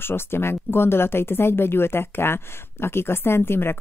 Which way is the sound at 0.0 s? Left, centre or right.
Left.